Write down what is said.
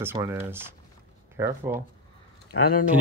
This one is. Careful. I don't know.